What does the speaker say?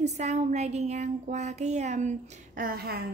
Sao hôm nay đi ngang qua cái hàng.